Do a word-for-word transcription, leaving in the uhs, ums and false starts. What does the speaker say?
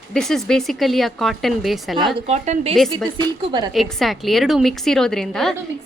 This is basically a cotton base ಅಲ್ಲ? ಹೌದು, cotton base with silk ಬರುತ್ತೆ. Exactly, ಎರಡು ಮಿಕ್ಸ್ ಇರೋದ್ರಿಂದ.